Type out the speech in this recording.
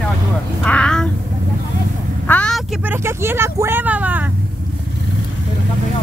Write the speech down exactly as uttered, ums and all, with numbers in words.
Ah. Ah, que pero es que aquí es la cueva, va.